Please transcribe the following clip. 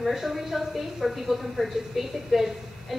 Commercial retail space where people can purchase basic goods and